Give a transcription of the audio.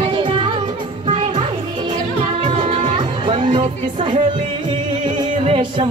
बन्नों की सहेली रेशम।